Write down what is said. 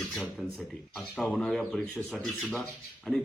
विद्यार्थ्यांसाठी, आत्ता होणाऱ्या परीक्षेसाठी सुद्धा आणि.